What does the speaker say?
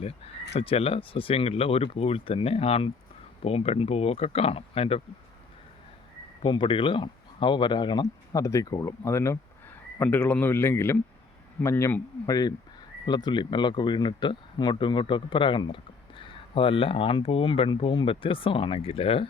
ചില സസ്യങ്ങളിൽ ഒരു പൂവിൽ തന്നെ ആൺപൂവും പെൺപൂവും ഒക്കെ കാണും, അതിന്റെ പൂമ്പൊടികൾ കാണും. അവ പരാഗണം നടത്തിക്കോളും. അതിന് വണ്ടുകളൊന്നും ഇല്ലെങ്കിലും മഞ്ഞും മഴയും വെള്ളത്തുള്ളിയും വെള്ളമൊക്കെ വീണിട്ട് അങ്ങോട്ടും ഇങ്ങോട്ടുമൊക്കെ പരാഗണം നടക്കും. അതല്ല, ആൺപൂവും പെൺപൂവും വ്യത്യസ്തമാണെങ്കിൽ.